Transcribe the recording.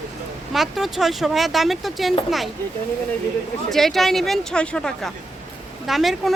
মাত্র 600। ভাইয়া, দামের তো চেঞ্জ নাই, যেটাই নেবেন 600 টাকা, দামের কোনো।